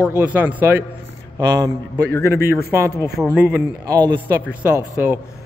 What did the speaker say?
Forklifts on site, but you're going to be responsible for removing all this stuff yourself. So.